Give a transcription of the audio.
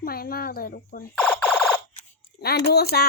ใหม่มากเลยทุกคน นะดูซะ